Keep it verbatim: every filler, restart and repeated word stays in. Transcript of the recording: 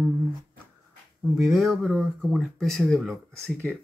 Un video, pero es como una especie de vlog. Así que